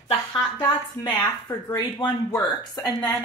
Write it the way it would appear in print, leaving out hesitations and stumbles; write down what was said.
The HotDots Math for grade 1 works, and then